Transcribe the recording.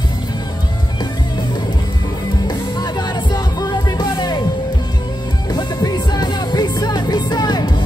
I got a song for everybody. Put the peace sign up, peace sign, peace sign.